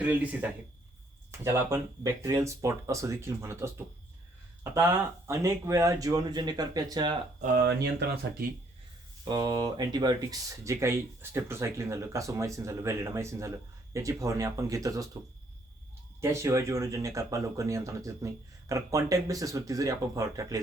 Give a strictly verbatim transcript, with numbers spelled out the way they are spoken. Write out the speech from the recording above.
Bacterial disease आहे, ज्याला आपण बॅक्टेरियल स्पॉट असं देखील म्हणत असतो. आता अनेक वेळा जीवाणूजन्य करप्याच्या अ, नियंत्रणासाठी अँटीबायोटिक्स जे काही स्टेप्टोसायक्लिन झालं, कासोमायसिन झालं, व्हॅलिडामायसिन झालं, याची फवारणी आपण घेतच असतो. त्याशिवाय जीवाणूजन्य करपा लवकर नियंत्रणात येत नाही, कारण कॉन्टॅक्ट बेसिसवरती जरी आपण फवारणी टाकले.